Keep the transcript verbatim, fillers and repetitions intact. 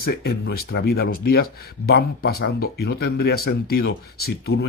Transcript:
En nuestra vida. Los días van pasando y no tendría sentido si tú no